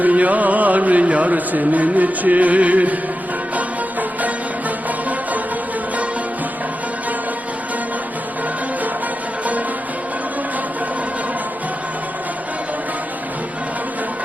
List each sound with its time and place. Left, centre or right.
0.0 s music: right